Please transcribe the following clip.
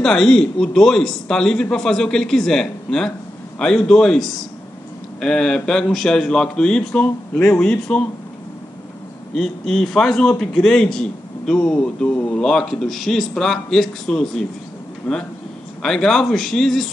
Daí o 2 está livre para fazer o que ele quiser, né? Aí o 2 pega um shared lock do Y, lê o Y e faz um upgrade do lock do X para exclusive, né? Aí grava o X e